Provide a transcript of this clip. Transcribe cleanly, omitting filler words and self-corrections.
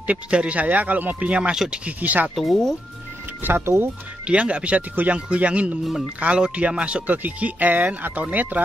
Tips dari saya, kalau mobilnya masuk di gigi satu, dia nggak bisa digoyang-goyangin teman-teman. Kalau dia masuk ke gigi N atau netral,